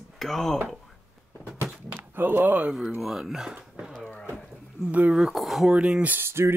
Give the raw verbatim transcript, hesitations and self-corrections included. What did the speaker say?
Go. Hello, everyone. Hello, Ryan. The recording studio.